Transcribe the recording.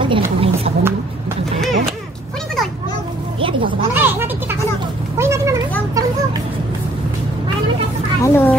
Dinala ko na yung sabon, no? Ang ko. Kunin ko doon. Eh, ate niyo sa bahay. Eh, hatid kita. Ano? Kunin natin, mama. Sabon ko. Para naman kahit pa paano. Hello.